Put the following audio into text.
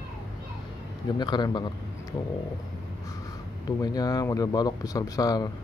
Jamnya keren banget. Oh, lumennya model balok besar-besar.